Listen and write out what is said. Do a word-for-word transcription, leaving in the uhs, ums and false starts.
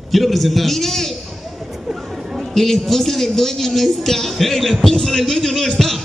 Quiero presentar. Mire, y la esposa del dueño no está. ¡Ey, la esposa del dueño no está!